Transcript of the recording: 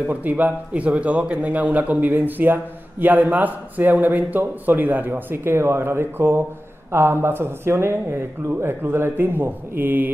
Deportiva y sobre todo que tengan una convivencia y además sea un evento solidario. Así que os agradezco a ambas asociaciones, el Club de Atletismo y